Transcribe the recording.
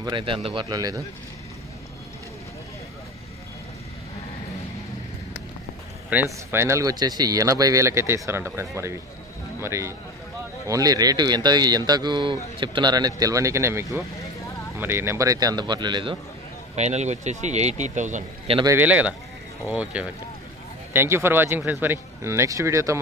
Number అయితే అందుబాటులో లేదు ఫ్రెండ్స్. ఫైనల్గా వచ్చేసి 80,000కైతే ఇస్తారంట ఫ్రెండ్స్. మరి ఇవి మరి ఓన్లీ రేటు ఎంతకు చెప్తున్నారనేది తెలియనికనే మీకు మరి నెంబర్ అయితే అందుబాటులో లేదు. ఫైనల్గా వచ్చేసి 80,000, 80,000 కదా. Okay okay, thank you for watching friends. మరి నెక్స్ట్ వీడియోతో.